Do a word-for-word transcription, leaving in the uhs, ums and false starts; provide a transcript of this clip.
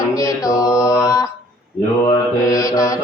ยิโต โยเตต